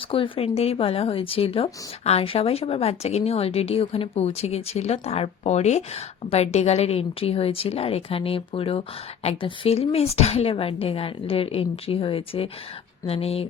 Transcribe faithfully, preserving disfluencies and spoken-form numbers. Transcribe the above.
School ফ্রেন্ডদেরই বলা হয়েছিল। আর সবাই সবার বাচ্চাকে নিয়ে অলরেডি ওখানে পৌঁছে গেছিলো। তারপরে বার্থডে গার্লের এন্ট্রি হয়েছিল। আর এখানে পুরো একদম ফিল্মি স্টাইলে বার্থডে গার্লের এন্ট্রি হয়েছে, মানে।